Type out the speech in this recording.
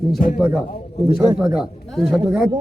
360 টাকা, 360 টাকা, 360 টাকা।